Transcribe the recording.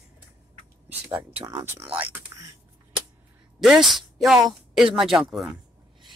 Let me see if I can turn on some light. This, y'all, is my junk room.